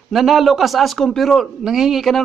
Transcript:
Nanalo ka sa ASCOM pero nanghingi ka na.